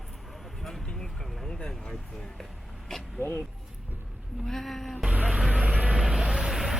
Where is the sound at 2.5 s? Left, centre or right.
Centre.